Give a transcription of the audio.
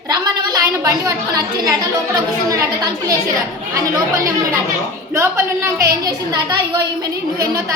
రమ్మన్న వల్ల ఆయన బండి పట్టుకొని వచ్చిండట, లోపల కూర్చున్నాడట, తలుపులు వేసిరట. ఆయన లోపలనే ఉన్నాడట. లోపల ఉన్నాక ఏం చేసిందట, ఇగో ఈమెని నువ్వు ఎన్నో.